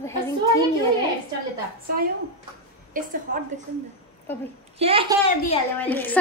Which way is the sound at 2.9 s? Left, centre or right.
Right.